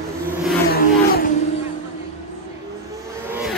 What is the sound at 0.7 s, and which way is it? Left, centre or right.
Vehicle, left.